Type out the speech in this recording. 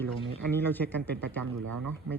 กิโลเมตร อันนี้เราเช็คกันเป็นประจำอยู่แล้วเนาะไม่